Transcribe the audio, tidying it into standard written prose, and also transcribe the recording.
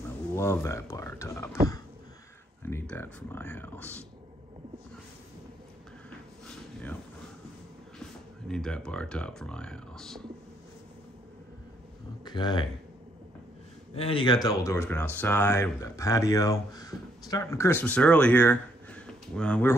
I love that bar top. I need that for my house. Yep. I need that bar top for my house. Okay. And you got double doors going outside with that patio. Starting Christmas early here. Well, we're